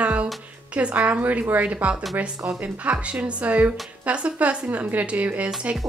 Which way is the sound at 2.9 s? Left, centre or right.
Right.